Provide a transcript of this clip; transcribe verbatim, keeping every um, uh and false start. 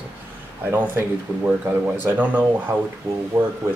I don't think it would work otherwise. I don't know how it will work with.